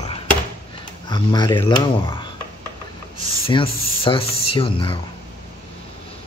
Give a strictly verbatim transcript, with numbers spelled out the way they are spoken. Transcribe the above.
Amarelão, ó. Sensacional.